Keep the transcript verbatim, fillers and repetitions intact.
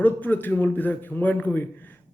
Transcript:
ভরতপুরের তৃণমূল বিধায়ক হুমায়ুন কবির।